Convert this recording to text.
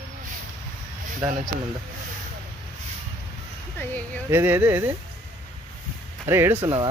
దాని నుంచి ముందు ఏది ఏది ఏది? అరే ఏడుస్తున్నావా?